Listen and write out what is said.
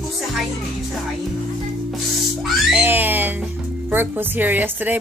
Who said hyena? You said hyena. And Brooke was here yesterday.